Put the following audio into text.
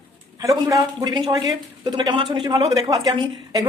Hello বন্ধুরা, good evening সবাইকে। তো তোমরা কেমন আছো? নিশ্চয়ই ভালো। তো দেখো, আজকে আমি এগ।